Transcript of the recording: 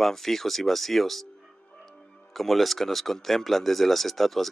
Fijos y vacíos, como los que nos contemplan desde las estatuas.